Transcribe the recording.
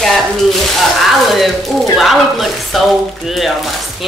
Got me an olive. Ooh, olive looks so good on my skin.